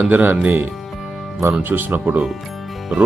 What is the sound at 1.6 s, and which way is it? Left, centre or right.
Speech, right.